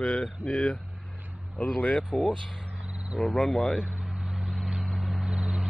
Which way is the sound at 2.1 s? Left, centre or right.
Centre.